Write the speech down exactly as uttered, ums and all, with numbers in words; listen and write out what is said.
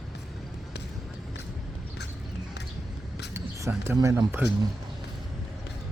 ศาลเจ้าแม่ลำพึง